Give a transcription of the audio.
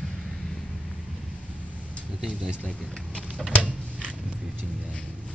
I think you guys like it. 15 gallon.